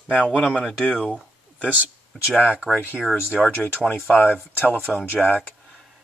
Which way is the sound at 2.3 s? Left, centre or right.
Left.